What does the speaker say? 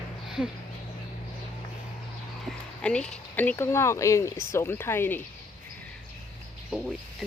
อันนี้ก็งอกเองโสมไทยนี่ อุ้ยอัน